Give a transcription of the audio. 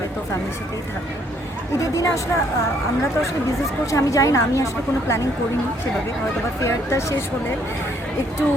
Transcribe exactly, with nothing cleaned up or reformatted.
তো ফ্যামিলির সাথেই থাকবো। ঈদের দিনে আসলে আহ, আমরা তো আসলে বিজনেস করছি, আমি জানি না, আমি আসলে কোনো প্ল্যানিং করিনি সেভাবে। হয়তো বা ফেয়ারটা শেষ হলে একটু।